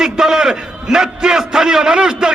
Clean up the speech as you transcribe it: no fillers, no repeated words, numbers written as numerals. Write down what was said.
দলের নেতৃস্থানীয় মানুষদের।